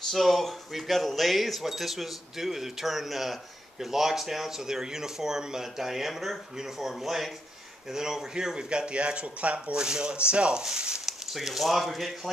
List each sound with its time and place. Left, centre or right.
0.1 s speech: centre
8.5 s speech: right
9.7 s speech: centre
10.6 s speech: centre
11.1 s speech: centre